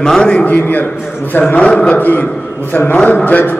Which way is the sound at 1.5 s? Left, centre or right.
Centre.